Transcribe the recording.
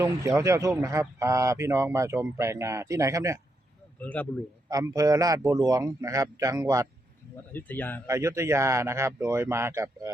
ลุงเขียวเที่ยวทุ่งนะครับ พาพี่น้องมาชมแปลงนาที่ไหนครับเนี่ย อำเภอราชบุหลวง อำเภอลาดบัวหลวงนะครับ จังหวัด จังหวัดอยุธยา อยุธยานะครับ โดยมากับ